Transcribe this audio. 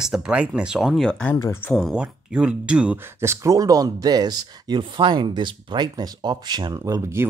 The brightness on your Android phone, what you'll do, just scroll down this, you'll find this brightness option will be given.